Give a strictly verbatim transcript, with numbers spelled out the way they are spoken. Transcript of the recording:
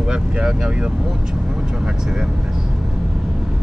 Lugar que han habido muchos, muchos accidentes.